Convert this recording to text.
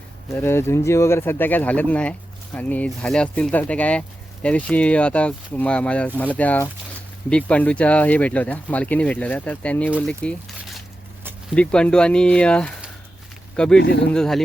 तर झुंजी वगैरे सध्या काय झाल्यात नाही आणि झाल्या असतील तर ते काय त्या दिवशी आता मला त्या बिग पांडूच्या हे भेटल्या होत्या, मालकीनी भेटल्या होत्या, तर त्यांनी बोलले की बिग पांडू आणि कबीरची झुंज झाली.